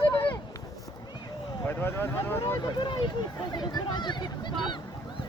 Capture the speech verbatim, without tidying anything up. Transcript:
Давай, давай, давай, давай, давай, давай. Забирай, быстро, розбирайтеся.